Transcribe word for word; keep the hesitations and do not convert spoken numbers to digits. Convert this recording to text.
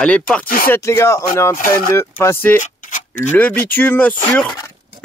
Allez, partie sept les gars, on est en train de passer le bitume sur